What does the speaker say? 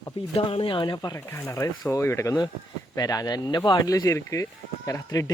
അപ്പോൾ ഇതാണ് ഞാൻ പറഞ്ഞ കിണർ. സോ ഇവിടേക്കൊന്ന് വരാൻ തന്നെ പാടില്ല ശരിക്ക്, കാരണം അത്ര.